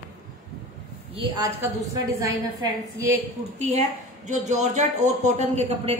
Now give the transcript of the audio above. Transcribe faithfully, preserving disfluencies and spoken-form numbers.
ये आज का दूसरा डिजाइन है फ्रेंड्स। ये एक कुर्ती है जो जॉर्जेट और कॉटन के कपड़े।